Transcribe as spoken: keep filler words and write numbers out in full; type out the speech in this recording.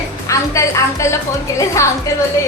Uncle अंकलला phone केलेला, uncle बोलले.